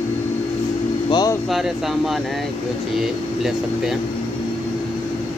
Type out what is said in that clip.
बहुत सारे सामान हैं जो चाहिए ले सकते हैं।